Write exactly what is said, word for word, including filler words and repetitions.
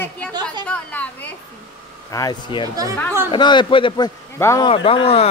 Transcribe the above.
¿Quién faltó? La Bessie. Ah, es cierto. No, después, después. Vamos, vamos a...